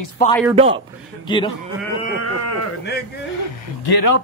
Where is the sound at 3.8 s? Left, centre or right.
Left.